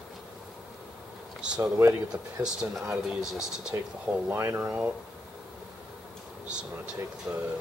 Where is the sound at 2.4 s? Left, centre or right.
Centre.